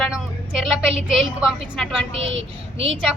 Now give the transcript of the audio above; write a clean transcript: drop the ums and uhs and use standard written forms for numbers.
చెర్లపల్లి జైలుకు పంపించినటువంటి నీచ.